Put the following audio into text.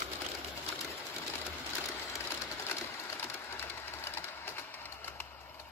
(no speech)